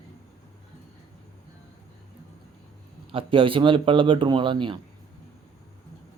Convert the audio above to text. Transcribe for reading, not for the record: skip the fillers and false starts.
അത്യാവശ്യം വലിപ്പമുള്ള ബെഡ്റൂമുകൾ തന്നെയാണ്.